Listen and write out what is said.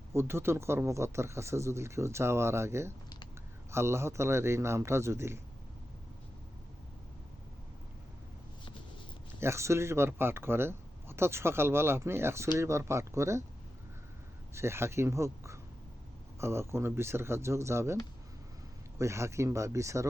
ঊর্ধ্বতন কর্মকর্তার কাছে যদি কেউ যাওয়ার আগে আল্লাহ তাআলার এই নামটা যদি 41 বার পাঠ করে, অর্থাৎ সকালবেলা আপনি 41 বার পাঠ করে সে হাকিম হোক বা কোনো বিচার কার্য হোক যাবেন, ওই হাকিম বা বিচারক।